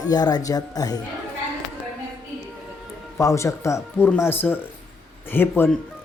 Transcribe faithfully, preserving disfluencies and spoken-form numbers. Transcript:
या राज्यात आहे. पाहू शकता, पूर्ण असं हे पण.